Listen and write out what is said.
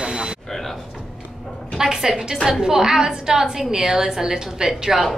Fair enough. Like I said, we've just done 4 hours of dancing. Neil is a little bit drunk.